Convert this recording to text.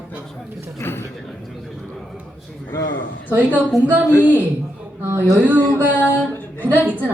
저희가 공간이 여유가 그닥 있진.